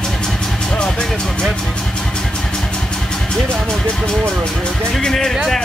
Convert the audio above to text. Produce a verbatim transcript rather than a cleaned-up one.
Well, I think that's what gets me. Dude, I'm gonna get some water over here, okay? You can edit that.